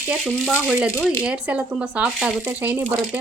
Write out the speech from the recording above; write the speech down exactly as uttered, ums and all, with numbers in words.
ತುಂಬ ಒಳ್ಳೆಯದು. ಹೇರ್ಸ್ ಎಲ್ಲ ತುಂಬ ಸಾಫ್ಟ್ ಆಗುತ್ತೆ, ಶೈನಿ ಬರುತ್ತೆ.